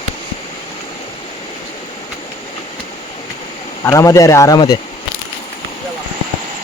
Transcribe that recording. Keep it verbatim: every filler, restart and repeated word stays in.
आरामात आहे अरे, आरामात आहे.